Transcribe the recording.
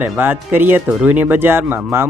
વાત કરીએ તો રૂની બજારમાં.